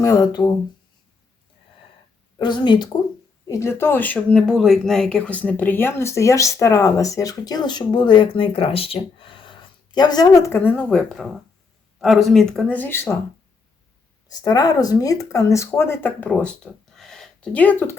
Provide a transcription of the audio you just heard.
Змила ту розмітку, і для того, щоб не було на якихось неприємностей, я ж старалася, я ж хотіла, щоб було якнайкраще. Я взяла тканину, випрала, а розмітка не зійшла. Стара розмітка не сходить так просто. Тоді я тут.